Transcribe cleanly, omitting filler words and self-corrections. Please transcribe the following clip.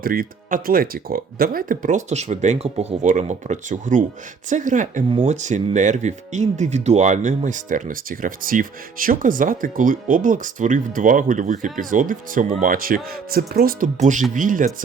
Мадрид Атлетіко. Давайте просто швиденько поговоримо про цю гру. Це гра емоцій, нервів і індивідуальної майстерності гравців. Що казати, коли Облак створив два гольових епізоди в цьому матчі? Це просто божевілля. Це